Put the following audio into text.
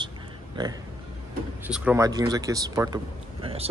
né? Esses cromadinhos aqui, essas